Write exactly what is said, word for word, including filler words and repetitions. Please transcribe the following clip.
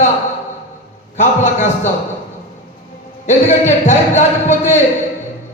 కాపలా కాస్తావు. ఎందుకంటే టైం దాటిపోతే.